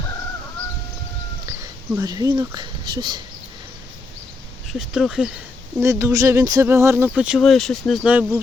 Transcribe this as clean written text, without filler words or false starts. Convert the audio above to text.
Барвінок, щось трохи не дуже він себе гарно почуває, щось не знаю, був.